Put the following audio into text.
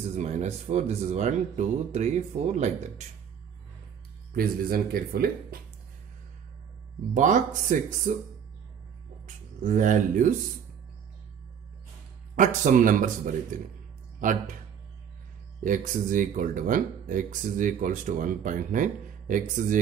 Is minus 4, this is 1, 2, 3, 4, like that. Please listen carefully. Box x values at some numbers ಬರೀತೀನಿ. At x is equal to 1, x is equals to 1.9, x is